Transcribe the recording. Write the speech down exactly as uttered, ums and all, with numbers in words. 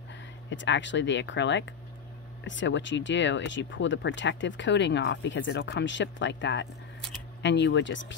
It's actually the acrylic. So what you do is you pull the protective coating off, because it'll come shipped like that, and you would just